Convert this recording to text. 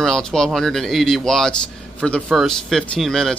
Around 1280 watts for the first 15 minutes.